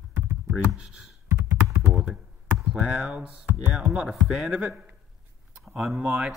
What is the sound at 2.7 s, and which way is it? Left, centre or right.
Speech, centre.